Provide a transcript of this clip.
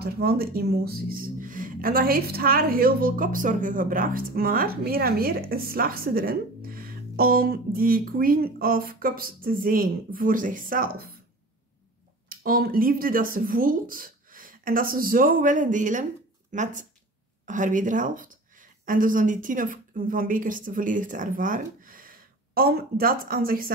Van de emoties. En dat heeft haar heel veel kopzorgen gebracht, maar meer en meer slaagt ze erin om die Queen of Cups te zijn voor zichzelf. Om liefde dat ze voelt en dat ze zou willen delen met haar wederhelft. En dus dan die 10 van bekers te volledig te ervaren. Om dat aan zichzelf